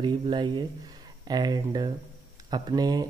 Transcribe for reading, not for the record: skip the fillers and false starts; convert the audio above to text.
करीब लाइए एंड अपने।